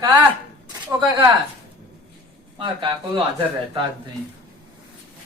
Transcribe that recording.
કા ઓ કાકા, મારા કાકો તો હાજર રહેતા જ નહીં.